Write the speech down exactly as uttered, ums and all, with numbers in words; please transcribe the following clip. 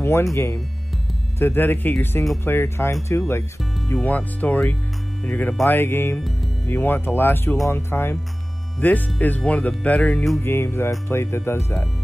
One game to dedicate your single player time to, like you want story and you're gonna buy a game and you want it to last you a long time, this is one of the better new games that I've played that does that.